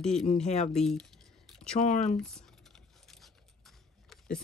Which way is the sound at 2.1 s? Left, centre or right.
Centre.